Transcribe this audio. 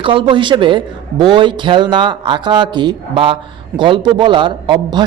বিকল্প হিসেবে বই, খেলনা, আঁকাআঁকি বা গল্প বলার অভ্যাস।